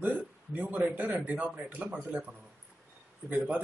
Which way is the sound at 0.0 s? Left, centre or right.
Right.